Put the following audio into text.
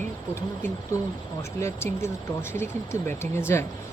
প্রথমে কিন্তু অস্ট্রেলিয়ার টিম কিন্তু টস হেরে কিন্তু ব্যাটিংয়ে যায়।